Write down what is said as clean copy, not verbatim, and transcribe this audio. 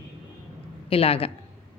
ఇలాగా.